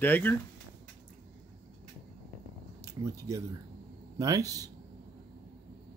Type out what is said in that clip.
Dagger went together nice.